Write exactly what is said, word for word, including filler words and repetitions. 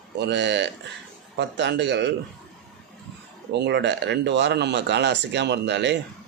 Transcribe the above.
ஒரு பத்து ஆண்டுகள் உங்களோட ரெண்டு வாரம் நம்ம காலை அசைக்காமல் இருந்தாலே.